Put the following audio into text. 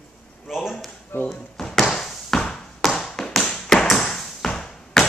Rolling? Rolling.